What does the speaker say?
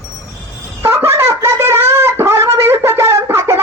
তখন আপনাদের আর ধর্ম বিরুদ্ধাচরণ থাকে না।